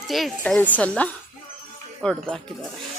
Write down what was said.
Tiles ಎಲ್ಲ ಹೊಡೆದಾಕಿದ್ದಾರೆ.